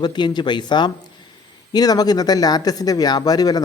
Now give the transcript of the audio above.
25 പൈസ. ഇനി നമുക്ക് ഇന്നത്തെ ലാറ്റക്സിന്റെ വ്യാപാരി വില.